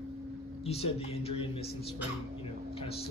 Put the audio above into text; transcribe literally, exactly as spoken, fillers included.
You said the injury and missing spring, you know, kind of.